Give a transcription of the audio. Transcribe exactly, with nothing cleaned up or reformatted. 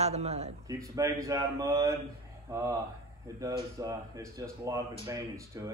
Out of the mud. Keeps the babies out of mud. Uh, it does, uh, it's just a lot of advantage to it.